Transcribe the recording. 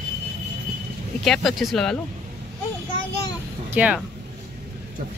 Cap तो अच्छे से लगा लो। क्या?